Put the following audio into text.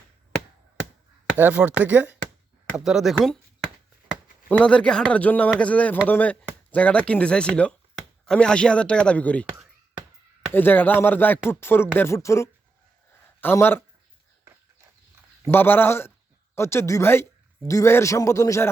এরপর থেকে আপনারা দেখুন, ওনাদেরকে হাঁটার জন্য আমার কাছে প্রথমে জায়গাটা কিনতে চাইছিল, আমি 80,000 টাকা দাবি করি। এই জায়গাটা আমার 1 ফুট ফরুক, 1.5 ফুট ফরুক। আমার বাবারা হচ্ছে দুই ভাই, দুই ভাইয়ের সম্পদ অনুসারে।